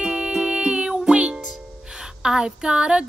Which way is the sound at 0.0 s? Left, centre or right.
Centre.